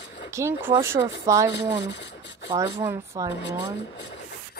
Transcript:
King Crusher 515151.